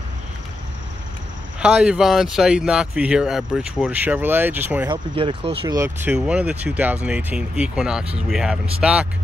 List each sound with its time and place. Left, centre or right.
1.6 s speech: centre
5.1 s speech: right; by 9.0 s centre